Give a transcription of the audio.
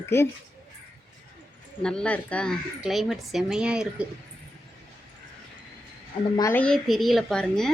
நல்லா இருக்கா? கிளைமேட் செமையாக இருக்குது. அந்த மலையே தெரியல பாருங்கள்.